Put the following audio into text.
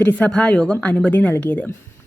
ത്രിസഭായോഗം അനുമതി നൽകിയത്.